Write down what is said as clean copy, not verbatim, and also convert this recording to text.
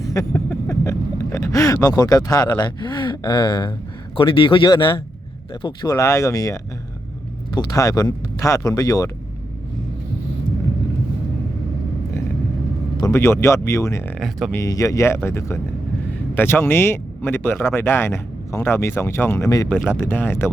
บางคนก็ทาสอะไร คนดีๆเขาเยอะนะแต่พวกชั่วร้ายก็มีอ่ะ พวกทาสผลประโยชน์ ผลประโยชน์ยอดวิวเนี่ยก็มีเยอะแยะไปทุกคน แต่ช่องนี้ไม่ได้เปิดรับรายได้นะของเรามี2ช่องไม่ได้เปิดรับรายได้แต่